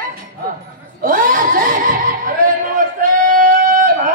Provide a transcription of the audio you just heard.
ओ सेठ। अरे नमस्ते।